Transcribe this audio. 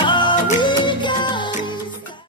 All we got is.